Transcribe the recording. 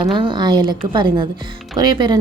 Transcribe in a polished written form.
ആ ഇലക്ക് പറയുന്നത്. കുറേ പേര്.